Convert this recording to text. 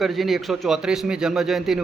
આંબેડકરજીની 134મી જન્મજયંતિની.